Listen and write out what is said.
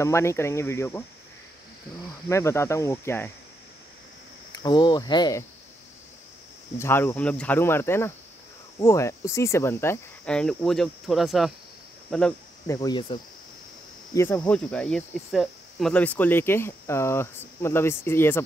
लंबा नहीं करेंगे वीडियो को, तो मैं बताता हूँ वो क्या है। वो है झाड़ू, हम लोग झाड़ू मारते हैं ना, वो है, उसी से बनता है। एंड वो जब थोड़ा सा मतलब देखो ये सब हो चुका है, ये इससे मतलब इसको लेके मतलब इस ये सब।